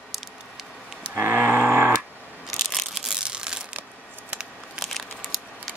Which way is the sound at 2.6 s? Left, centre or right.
Centre.